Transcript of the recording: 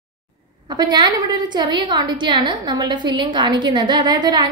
അപ്പം ഞാനിവിടെ ഒരു ചെറിയ ക്വാണ്ടിറ്റിയാണ് നമ്മളുടെ ഫില്ലിംഗ് കാണിക്കുന്നത്. അതായത് ഒരു